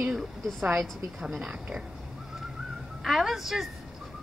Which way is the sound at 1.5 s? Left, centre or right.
Right.